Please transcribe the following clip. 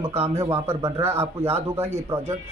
मकाम है वहाँ पर बन रहा है। आपको याद होगा ये प्रोजेक्ट।